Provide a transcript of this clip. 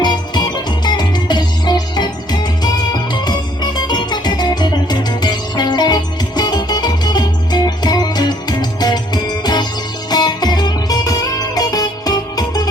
(no speech)